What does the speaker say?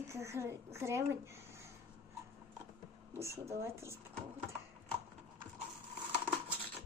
Гривень. Ну що, давайте розпаковувати.